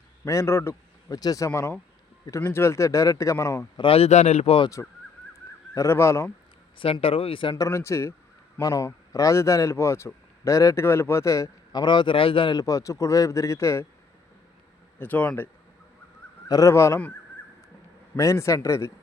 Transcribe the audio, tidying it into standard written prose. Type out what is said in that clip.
Main road వచ్చేసాం మనం. ఇటు నుంచి వెళ్తే డైరెక్ట్గా మనం రాజధాని వెళ్ళిపోవచ్చు. ఎర్రబాలెం సెంటరు, ఈ సెంటర్ నుంచి మనం రాజధాని వెళ్ళిపోవచ్చు. డైరెక్ట్గా వెళ్ళిపోతే అమరావతి రాజధాని వెళ్ళిపోవచ్చు. కుడివైపు తిరిగితే ఇది చూడండి, ఎర్రబాలెం మెయిన్ సెంటర్ ఇది.